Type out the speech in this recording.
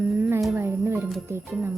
നന്നായി വഴന്ന് വരുമ്പോഴത്തേക്കും.